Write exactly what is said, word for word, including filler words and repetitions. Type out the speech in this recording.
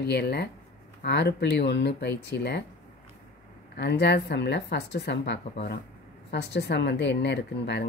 இயலில் ஆறு புள்ளி ஒன்று பயிற்சியில் அஞ்சாவது சம்மில் ஃபஸ்ட்டு சம் பார்க்க போகிறோம். ஃபஸ்ட்டு சம் வந்து என்ன இருக்குன்னு பாருங்கள்.